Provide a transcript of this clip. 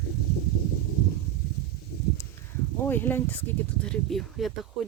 Ой, гляньте, скільки тут грибів. Я так ходжу.